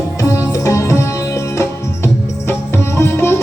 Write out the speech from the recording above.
(no speech)